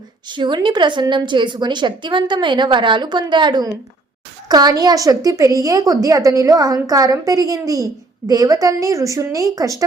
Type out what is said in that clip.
శివుణ్ణి ప్రసన్నం చేసుకుని శక్తివంతమైన వరాలు పొందాడు. కానీ ఆ శక్తి పెరిగే కొద్దీ అతనిలో అహంకారం పెరిగింది. దేవతల్ని, ఋషుల్ని కష్ట.